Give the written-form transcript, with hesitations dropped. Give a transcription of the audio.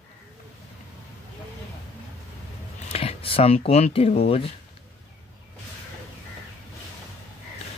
समकोण त्रिभुज।